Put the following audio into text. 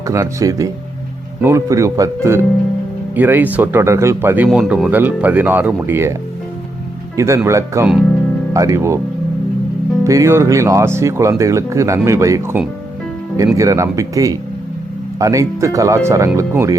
நற்செய்தி நூல் பிரிவு 10, இறை சொற்றொடர்கள் 13 முதல் 16 முடிய. இதன் விளக்கம் அறிவோம். பெரியோர்களின் ஆசி குழந்தைகளுக்கு நன்மை பயக்கும் என்கிற நம்பிக்கை அனைத்து கலாச்சாரங்களுக்கும் உரிய.